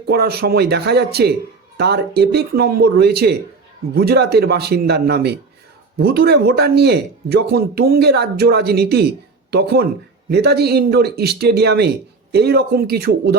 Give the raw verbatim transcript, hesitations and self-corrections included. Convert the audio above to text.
করার সময় দেখা যাচ্ছে তার এপিক নম্বর রয়েছে গুজরাতের বাসিন্দার নামে। ভুতুড়ে ভোটার নিয়ে যখন তুঙ্গে রাজ্য রাজনীতি, তখন নেতাজি ইনডোর স্টেডিয়ামে এই রকম কিছু উদাহরণ।